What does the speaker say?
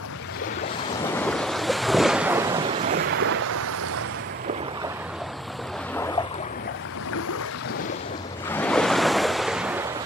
(no speech)